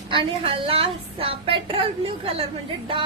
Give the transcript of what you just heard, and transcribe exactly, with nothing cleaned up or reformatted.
आणि हा लास्टचा petrol blue colour म्हणजे.